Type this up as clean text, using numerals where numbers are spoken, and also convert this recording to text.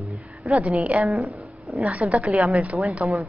Rodney, naħseb dak li għamiltu intom.